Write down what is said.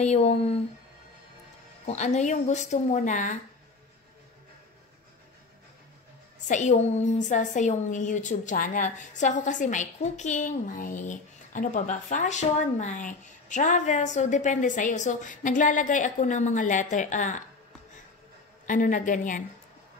Kung ano yung gusto mo na sa iyong YouTube channel. So ako kasi may cooking, may ano pa ba, fashion, may travel. So depende sa iyo. So naglalagay ako ng mga letter, ano na ganyan.